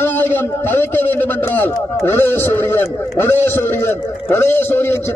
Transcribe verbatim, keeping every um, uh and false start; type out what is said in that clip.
ஜனநாயகம் தழைக்க வேண்டும் என்றால் உதயசூரியன், உதயசூரியன், உதயசூரியன்.